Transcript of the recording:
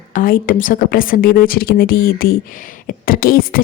ആ ഐറ്റംസൊക്കെ പ്രസൻറ്റ് ചെയ്ത് വെച്ചിരിക്കുന്ന രീതി എത്രയ്ക്ക്.